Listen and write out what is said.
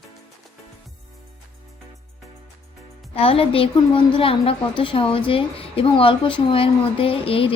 তাহলে দেখুন বন্ধুরা, আমরা কত সহজে এবং অল্প সময়ের মধ্যে এই